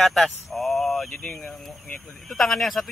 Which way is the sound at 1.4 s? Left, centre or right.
Centre.